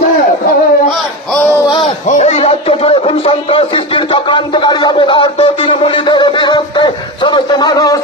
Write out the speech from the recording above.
এই রাজ্য জুড়ে খুন সন্ত্রাস সৃষ্টির চক্রান্তকারী অপদার্থ তৃণমূলীদের বিরুদ্ধে সমস্ত মানুষ।